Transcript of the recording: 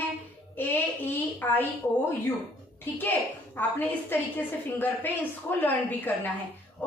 A E I O U, ठीक है। आपने इस तरीके से फिंगर पे इसको लर्न भी करना है।